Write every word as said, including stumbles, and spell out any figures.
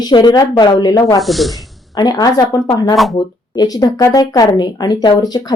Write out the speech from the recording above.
शरीरात बळावलेला वातदोष. आणि आज आपण पाहणार आहोत याची धक्कादायक कारणे आणि त्यावरचे.